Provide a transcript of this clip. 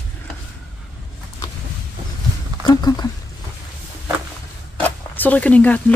Komm, komm, komm. Zurück in den Garten.